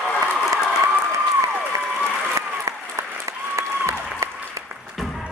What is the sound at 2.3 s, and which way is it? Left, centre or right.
Applause, right.